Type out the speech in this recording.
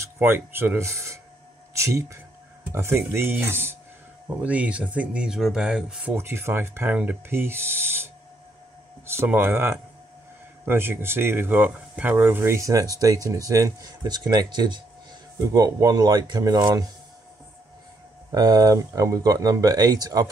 Quite sort of cheap. I think these, what were these? I think these were about £45 a piece, something like that. And as you can see, we've got power over Ethernet stating it's in, it's connected. We've got one light coming on, and we've got number 8 up.